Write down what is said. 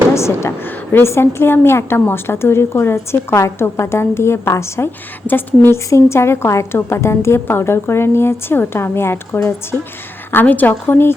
সেটা। রিসেন্টলি আমি একটা মশলা তৈরি করেছি কয়েকটা উপাদান দিয়ে বাসায়, জাস্ট মিক্সিং জারে কয়েকটা উপাদান দিয়ে পাউডার করে নিয়েছি, ওটা আমি অ্যাড করেছি। আমি যখনই